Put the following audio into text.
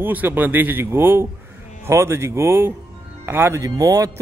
Fusca, bandeja de Gol, roda de Gol, aro de moto.